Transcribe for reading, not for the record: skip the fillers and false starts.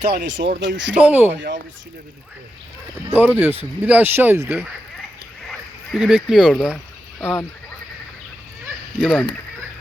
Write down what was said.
Tanesi orada, üç tane Dolu. var yavrusuyla birlikte. Doğru diyorsun. Biri aşağı yüzdü. Biri bekliyor orada. An. Yılan.